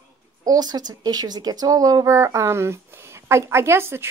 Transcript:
all sorts of issues. It gets all over. I guess the